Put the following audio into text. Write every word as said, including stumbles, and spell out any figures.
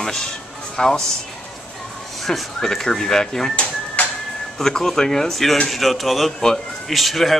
Amish house with a Kirby vacuum. But the cool thing is... You know what you should have told them? What? You should have.